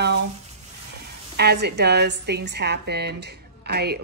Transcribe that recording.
As it does, things happened. I